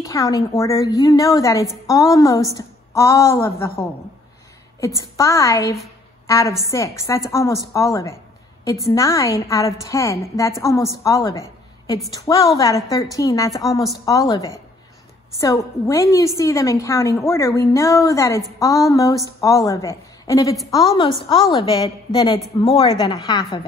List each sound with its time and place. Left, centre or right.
0.0 s a woman's voice: centre
5.1 s a woman's voice: centre
13.5 s a woman's voice: centre
14.0 s a woman's voice: centre